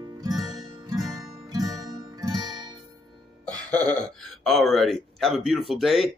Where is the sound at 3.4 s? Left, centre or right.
Centre.